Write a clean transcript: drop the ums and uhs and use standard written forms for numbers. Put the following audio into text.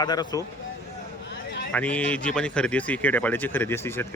आधार असतो आणि जी पण खरेदी असते, खेड्यापाड्याची खरेदी असते. शेतकरी.